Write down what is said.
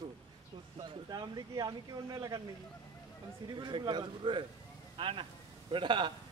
তা আমি কি অন্য এলাকার নাকি? আমি শ্রীপুরে পোলা। আর না। বেটা।